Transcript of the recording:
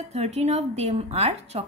13 of them are chocolate.